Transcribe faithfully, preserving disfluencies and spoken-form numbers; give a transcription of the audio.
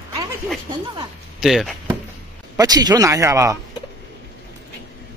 哎，还挺沉的嘞。对，把气球拿一下吧。